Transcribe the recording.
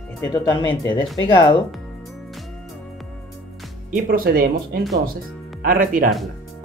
esté totalmente despegado y procedemos entonces a retirarla.